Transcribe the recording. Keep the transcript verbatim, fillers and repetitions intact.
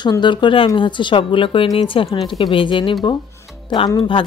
সুন্দর করে আমি হচ্ছে সবগুলো করে নিয়েছি। এখন এটাকে ভেজে নিব। তো আমি ভাজা।